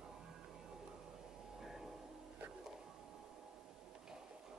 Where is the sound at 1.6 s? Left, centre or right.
Centre.